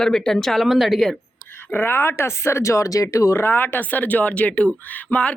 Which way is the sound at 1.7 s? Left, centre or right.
Left.